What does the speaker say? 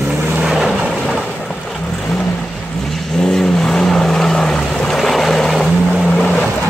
(no speech)